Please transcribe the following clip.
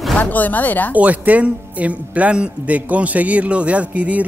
Barco de madera. O estén en plan de conseguirlo, de adquirirlo.